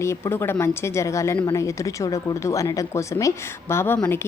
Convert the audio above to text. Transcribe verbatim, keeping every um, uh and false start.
ఎప్పుడు కూడా మంచి జరగాలని మనం ఎదురు చూడకూడదు అనడం కోసమే బాబా మనకి.